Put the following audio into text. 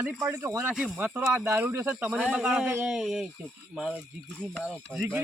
નહીં પડે કે ઓનાથી મથરો આ દારૂડિયો છે, તમને બગાડે છે. એ, ચૂપ. મારો જીગરી, મારો ભાઈ. જીગરી.